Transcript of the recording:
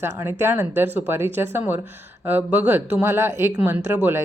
आणि त्यानंतर सुपारीच्या समोर बघत तुम्हाला एक मंत्र बोलायचा.